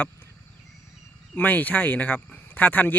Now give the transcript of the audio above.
ไม่ใช่นะครับ ถ้าท่านแ